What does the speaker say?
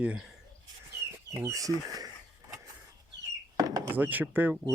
У всіх зачепив.